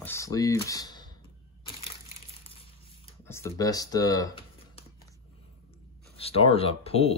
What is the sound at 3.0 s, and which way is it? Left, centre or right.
Speech, centre.